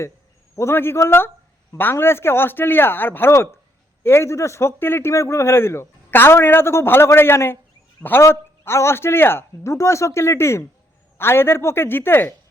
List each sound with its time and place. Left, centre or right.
0.5 s a man's voice: left